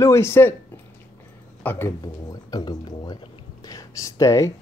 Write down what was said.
Louie, sit. A good boy, a good boy. Stay.